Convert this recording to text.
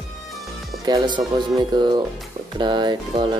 ఒకవేళ సపోజ్ మీకు ఇక్కడ పెట్టుకోవాలంటే.